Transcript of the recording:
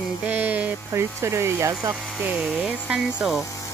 근데 벌초를 6개에 산소.